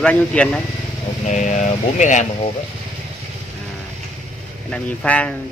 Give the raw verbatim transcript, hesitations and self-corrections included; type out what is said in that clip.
Bao nhiêu tiền đấy? Hộp này bốn mươi ngàn một hộp đấy. À, cái này mình pha.